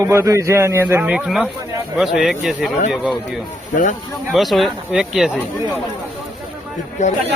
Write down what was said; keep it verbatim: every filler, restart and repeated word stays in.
બધું છે આની અંદર મિક્સમાં. બસો એક્યાસી રૂપિયા ભાવ થયો, બસો એક્યાસી.